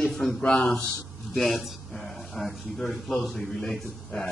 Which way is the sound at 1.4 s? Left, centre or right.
Centre.